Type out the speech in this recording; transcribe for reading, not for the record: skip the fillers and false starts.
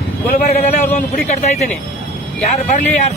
ಗುಲ್ಬರ್ಗದಲ್ಲಿ ಅವ್ರದ್ದೊಂದು ಗುಡಿ ಕಟ್ತಾ ಇದ್ದೀನಿ. ಯಾರು ಬರ್ಲಿ ಯಾರು.